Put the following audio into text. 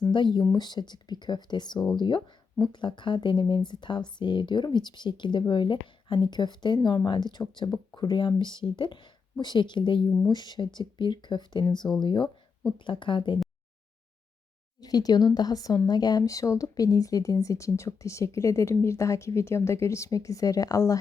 Yumuşacık bir köftesi oluyor. Mutlaka denemenizi tavsiye ediyorum. Hiçbir şekilde böyle hani köfte normalde çok çabuk kuruyan bir şeydir. Bu şekilde yumuşacık bir köfteniz oluyor. Mutlaka deneyin. Videonun daha sonuna gelmiş olduk. Beni izlediğiniz için çok teşekkür ederim. Bir dahaki videomda görüşmek üzere. Allah.